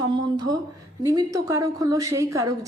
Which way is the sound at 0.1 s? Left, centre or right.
Centre.